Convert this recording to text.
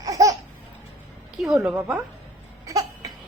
কি হলো বাবা?